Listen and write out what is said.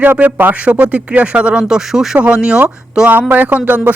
সিরাপের পার্শ্ব প্রতিক্রিয়া সাধারণত সুসহনীয়। তো আমরা এখন জানব।